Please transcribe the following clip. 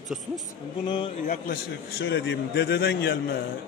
Tutuyorsunuz? Bunu yaklaşık şöyle diyeyim, dededen gelme.